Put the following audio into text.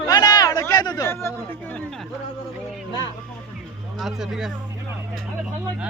না, ওটা কে তো? আচ্ছা, ঠিক আছে।